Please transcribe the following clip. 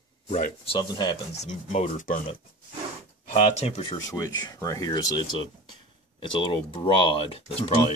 Right. Something happens, the motors burn up. High temperature switch right here is it's a little rod that's probably